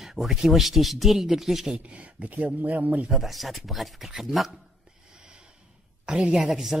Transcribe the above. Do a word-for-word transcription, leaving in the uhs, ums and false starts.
وقلت لي واش تيش ديري؟ قلت لي اش كاين؟ قلت لها أمي راه مولفه بعصاتك بغات فيك الخدمة. قري لي هذاك.